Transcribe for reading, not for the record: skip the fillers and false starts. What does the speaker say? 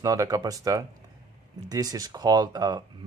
Not a capacitor. This is called a